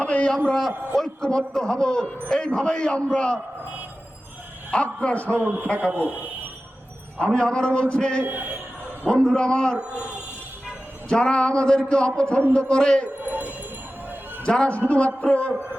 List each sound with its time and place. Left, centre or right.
0.0 s a man's voice: left
0.3 s a man's voice: centre
4.7 s a man's voice: centre
5.1 s a man's voice: left
5.9 s a man's voice: right
7.3 s a man's voice: centre
8.2 s a man's voice: right
9.3 s a man's voice: centre
11.1 s a man's voice: centre
13.2 s a sound: right
14.4 s a man's voice: centre